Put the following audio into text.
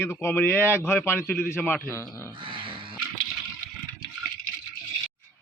কিন্তু কমেনি, একভাবে পানি তুলে দিয়েছে মাঠে। হ্যাঁ।